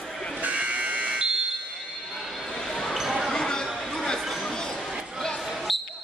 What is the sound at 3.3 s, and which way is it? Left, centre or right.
Chatter, centre.